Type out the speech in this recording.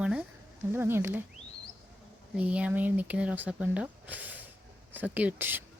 ആണ്. നല്ല ഭംഗിയുണ്ടല്ലേ? വിരിയാൻ വേണ്ടി നിൽക്കുന്ന റോസാപ്പൂ ഉണ്ടോ? So cute.